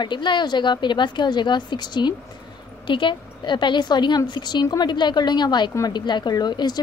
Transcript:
Multiply हो जाएगा, मेरे पास क्या हो जाएगा 16, ठीक है। पहले सॉरी हम 16 को मल्टीप्लाई कर लो या y को मल्टीप्लाई कर लो, इस।